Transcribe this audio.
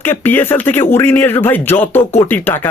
PSL থেকে উড়িয়ে নিয়ে আসবে ভাই যত কোটি টাকা।